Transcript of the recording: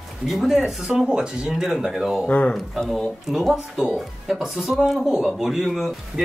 リブで裾の方が縮んでるんだけど、伸ばすとやっぱ裾側の方がボリューム出